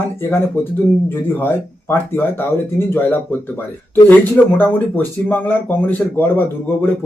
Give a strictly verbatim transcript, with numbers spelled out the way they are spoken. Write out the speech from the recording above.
এখানে প্রতিদ্বন্দ্বী যদি হয়, প্রার্থী হয়, তাহলে তিনি জয়লাভ করতে পারে। তো এই ছিল মোটামুটি পশ্চিমবাংলার কংগ্রেসের গড় বা দুর্গ বলে।